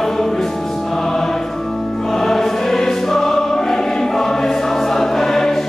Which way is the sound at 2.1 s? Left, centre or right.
Centre.